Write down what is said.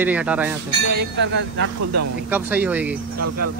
नहीं हटा रहा है यहाँ से। एक तार का झाट खोल दूँ। कब सही होएगी? कल।